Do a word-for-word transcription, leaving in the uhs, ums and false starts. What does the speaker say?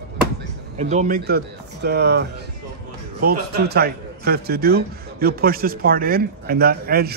And don't make the, the bolts too tight, because if they do, you'll push this part in and that edge.